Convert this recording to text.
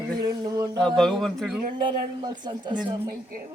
ఆ భగవంతుడు మీరున్నారని మాకు సంతోషం. ఇంకేం.